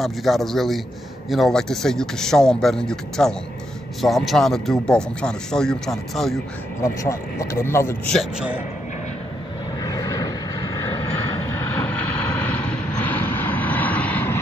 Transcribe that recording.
You got to really, you know, like they say, you can show them better than you can tell them. So I'm trying to do both. I'm trying to show you, I'm trying to tell you, but I'm trying to look at another jet, y'all.